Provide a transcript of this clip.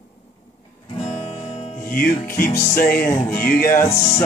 You keep saying you got